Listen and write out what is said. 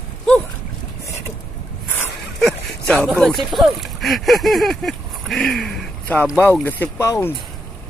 Sabaw. Sabaw, gasipaw.